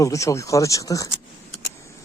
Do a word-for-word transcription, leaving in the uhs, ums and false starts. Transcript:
Oldu. Çok yukarı çıktık.